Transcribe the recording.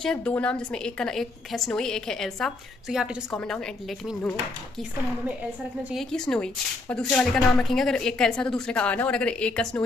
दो नाम जिसमें एक का एक है स्नोई, एक है Elsa. So you have to just comment down and let me know कि इसका नाम हमें एल्सा रखना चाहिए कि स्नोई, और दूसरे वाले का नाम रखेंगे अगर एक का एल्सा तो दूसरे का आना, और अगर एक का स्नोई।